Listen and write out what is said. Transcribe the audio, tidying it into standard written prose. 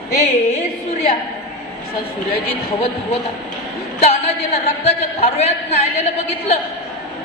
ए सूर्या, असा सूर्याजी धावत धावत आला. तानाजीला रक्ताच्या थारोळ्यात आलेलं बघितलं.